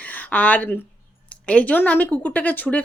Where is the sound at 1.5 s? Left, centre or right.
Left.